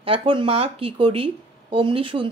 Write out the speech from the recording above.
এখন মা কি করি? অমনি শুনতে।